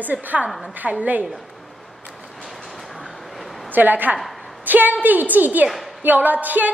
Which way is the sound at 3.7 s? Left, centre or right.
Right.